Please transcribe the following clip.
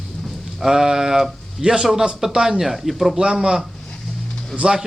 Є ще у нас питання і проблема західного.